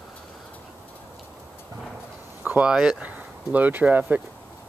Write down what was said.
Quiet, low traffic.